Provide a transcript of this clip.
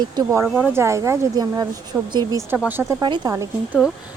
একটু বড় বড় জায়গায় যদি আমরা সবজির বীজটা বসাতে পারি তাহলে কিন্তু